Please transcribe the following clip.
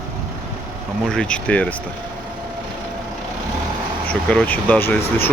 А може, і 400. Що, короче, даже если що,